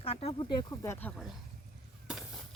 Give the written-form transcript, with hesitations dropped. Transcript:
কাঁটা ফুটে খুব ব্যথা করে।